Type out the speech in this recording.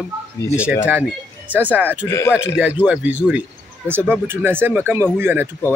Ni shetani. Sasa tulikuwa tujajua vizuri, kwa sababu tunasema kama huyu anatupa.